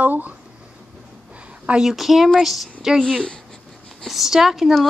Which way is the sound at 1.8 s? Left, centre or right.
Centre.